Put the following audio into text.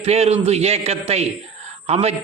பேருந்து இயக்கத்தை அமைச்சர்.